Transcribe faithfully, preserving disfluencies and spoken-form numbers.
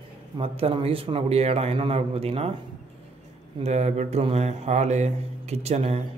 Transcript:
மற்ற நம்ம யூஸ் பண்ணக்கூடிய இடம் என்னென்ன அப்படின்னு பார்த்தீங்கன்னா, இந்த bedroom, hall, kitchen.